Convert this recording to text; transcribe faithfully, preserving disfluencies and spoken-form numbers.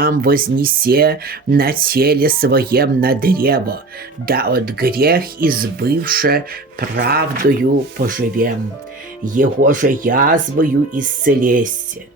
Вознесе на теле своем на древо, да от грех избывше правдою поживем, Его же язвою исцелесте.